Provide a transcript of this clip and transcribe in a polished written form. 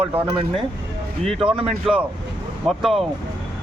టోర్నమెంట్ని. ఈ టోర్నమెంట్లో మొత్తం